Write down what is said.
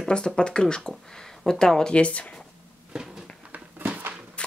Просто под крышку. Вот там вот есть.